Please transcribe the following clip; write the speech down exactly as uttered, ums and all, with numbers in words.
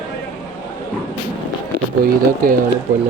അപ്പോൾ ഇതൊക്കെയാണ് പൊന്നാനി.